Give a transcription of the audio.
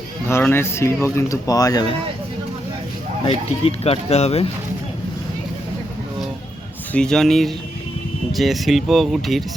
ধরনের শিল্প কিন্তু পাওয়া যাবে। তাই টিকিট কাটতে হবে। তো সৃজনীর যে শিল্প কুটির।